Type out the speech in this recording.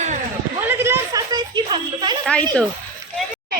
বলে দিলে সারপ্রাইজ কি থাকলো, তাই না? তাই তো।